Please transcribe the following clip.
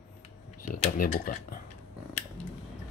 Sudah tak boleh buka.